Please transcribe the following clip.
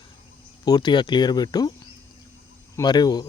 పూర్తిగా clear bit. మరియు.